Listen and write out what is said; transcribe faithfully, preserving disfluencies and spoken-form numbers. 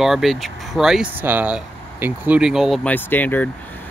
Garbage price, uh, including all of my standard